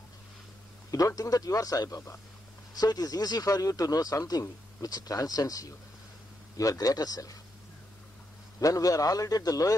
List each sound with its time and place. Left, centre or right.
0.9 s speech: left
8.5 s speech: left